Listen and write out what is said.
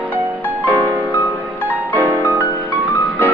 (no speech)